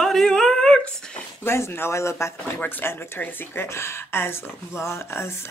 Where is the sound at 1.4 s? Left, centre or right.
Left.